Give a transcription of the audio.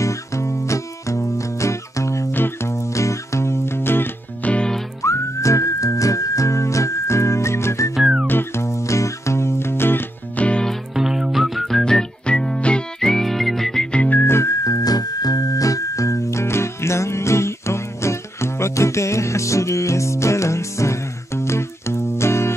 波を分けて走るエスペランサ。